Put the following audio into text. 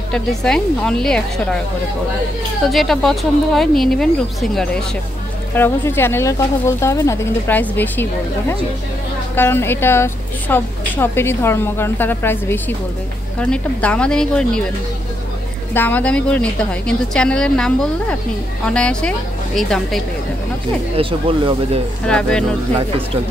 একটা design only 100 টাকা করে পড়বে। তো যেটা পছন্দ হয় নিয়ে নেবেন রূপসিঙ্গারে এসে। আর অবশ্যই চ্যানেলের কথা বলতে হবে, না তো কিন্তু প্রাইস বেশি বলবে। হ্যাঁ, কারণ এটা সব শপেরই ধর্ম, কারণ তারা প্রাইস বেশি বলবে, কারণ এটা দামাদামি করে নেবেন, দামাদামি করে নিতে হয়, কিন্তু চ্যানেলের নাম বললে আপনি অনায়াসে এই দামটাই পেয়ে যাবেন। ওকে, এসে বললে হবে যে রাবেয়া নূর লাইফ স্টাইল।